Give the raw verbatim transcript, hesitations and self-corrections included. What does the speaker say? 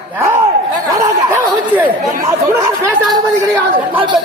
ஏய், வாடாங்க. தேவகுச்சி, உனக்கு பேச அனுமதி கிடையாது.